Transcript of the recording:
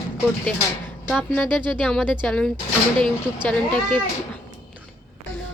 করতে হয়। তো আপনাদের যদি আমাদের ইউটিউব চ্যানেলটাকে।